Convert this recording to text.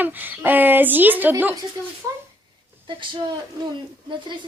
З'їсть одну. Телефон, так що, ну, на 30.